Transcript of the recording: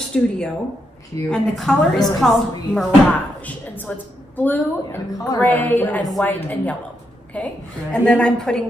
Studio. Cute. And the color is called sweet. Mirage. And so it's blue and gray and white and yellow. Okay. Ready? And then I'm putting